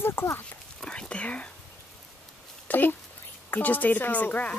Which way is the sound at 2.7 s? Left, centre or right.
Left.